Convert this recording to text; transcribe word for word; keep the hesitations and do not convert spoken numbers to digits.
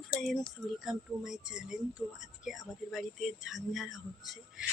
Friends, welcome to my channel. তো আজকে আমাদের বাড়িতে ঝানঝাড়া হচ্ছে।